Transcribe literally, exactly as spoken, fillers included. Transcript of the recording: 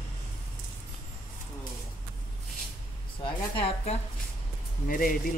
तो स्वागत है आपका मेरे एडी।